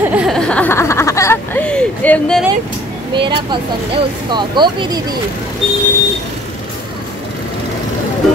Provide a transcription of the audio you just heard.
એમને मेरा पसंद है उसको, गोपी दीदी।